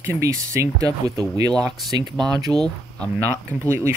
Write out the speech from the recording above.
Can be synced up with the Wheelock sync module. I'm not completely